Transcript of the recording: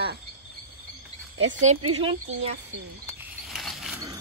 É sempre juntinha assim.